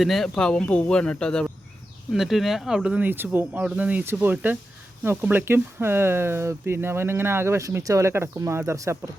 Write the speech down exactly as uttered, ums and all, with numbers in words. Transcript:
ഇതിന് പാവം പോവുകയാണ് കേട്ടോ. അത് എന്നിട്ട് പിന്നെ അവിടുന്ന് നീച്ച് പോവും. അവിടുന്ന് നീച്ച് പോയിട്ട് നോക്കുമ്പോഴേക്കും പിന്നെ അവനിങ്ങനെ ആകെ വിഷമിച്ച പോലെ കിടക്കും ആദർശ് അപ്പുറത്ത്.